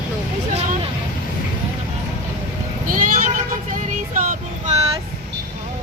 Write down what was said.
Doon na lang kayo mag sa Riso bukas.